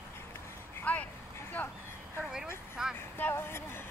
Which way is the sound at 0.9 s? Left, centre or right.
Centre.